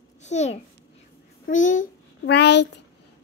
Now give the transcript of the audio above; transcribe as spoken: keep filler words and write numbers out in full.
Here, we write.